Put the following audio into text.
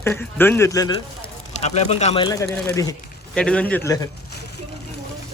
दोन घेतलं ना, आपल्या पण कामाला ना कधी ना कधी, त्या दोन घेतलं.